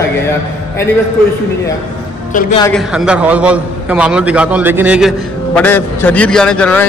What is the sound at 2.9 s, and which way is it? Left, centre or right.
A man's voice, centre.